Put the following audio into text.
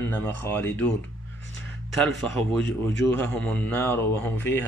خالدون. تلفح وجوههم النار وهم فيها.